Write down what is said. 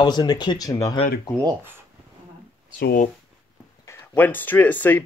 I was in the kitchen, I heard it go off. So, went straight to see.